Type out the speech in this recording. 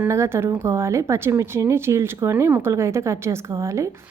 సన్నగా తరుముకోవాలి. పచ్చిమిర్చిని చీల్చుకొని ముక్కలుగా అయితే కట్ చేసుకోవాలి.